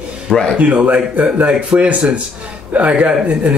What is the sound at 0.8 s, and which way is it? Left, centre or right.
Speech, right.